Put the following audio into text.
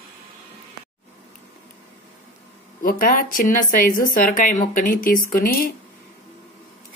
ఒక చిన్న సైజు సొరకాయ ముక్కని తీసుకుని.